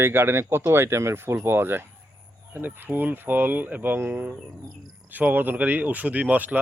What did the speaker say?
এই গার্ডেনে কত আইটেমের ফুল পাওয়া যায়? এখানে ফুল, ফল এবং শোভাবর্ধনকারী ঔষধি মশলা।